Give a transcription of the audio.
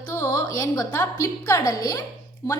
ಏನು ಗೊತ್ತಾ, ಫ್ಲಿಪ್ಕಾರ್ಟಲ್ಲಿ ಮೊನ್ನೆ.